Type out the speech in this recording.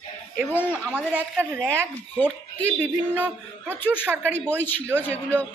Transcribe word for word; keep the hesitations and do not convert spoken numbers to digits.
এবং আমাদের একটা র্যাক ভর্তি বিভিন্ন প্রচুর সরকারি বই ছিল, যেগুলো।